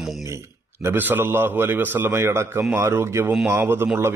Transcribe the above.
മുങ്ങി. നബി സല്ലല്ലാഹു അലൈഹി വസല്ലമയടക്കം ആരോഗ്യവും ആവതുമുള്ള